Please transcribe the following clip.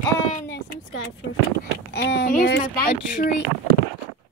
And there's some sky surfing. And there's a tree.